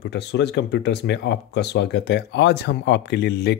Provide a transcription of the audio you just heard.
सूरज computers में आपका स्वागत है। आज हम आपके लिए लेकर